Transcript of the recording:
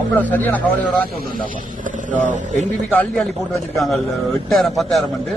அவ்வளவு சரியான கவலையோட தான் சொல்றேன்டாப்பா. என்பிபிக்கு அள்ளி அள்ளி போட்டு வச்சிருக்காங்க 8,000 10,000.